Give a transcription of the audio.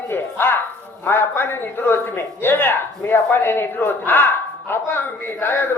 మా అప్ప నేను ఇద్దరు వచ్చిమే. ఏమే? మీ అప్ప నేను ఇద్దరు వచ్చిమే. అప్ప మీ దాయాదులు.